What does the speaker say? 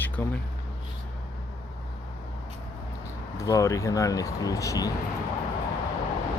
Два оригінальних ключі.